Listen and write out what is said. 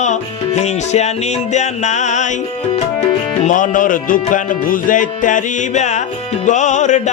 হিংসা নিন্দা নাই। মনর দুক্কান বুঝাইত ফারিবা ঘর।